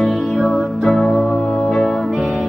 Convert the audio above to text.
を止め。